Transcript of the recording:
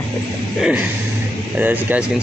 As you guys can